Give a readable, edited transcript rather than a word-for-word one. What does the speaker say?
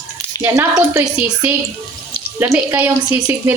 Nya napod to'y sisig. Lami kayong sisig nila.